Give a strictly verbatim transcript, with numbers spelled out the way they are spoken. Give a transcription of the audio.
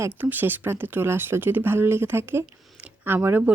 একদম শেষ প্রান্তে চলে আসলো। যদি ভালো লেগে থাকে আবারও।